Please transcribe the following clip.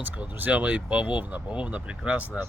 Друзья мои, бавовна. Бавовна прекрасная.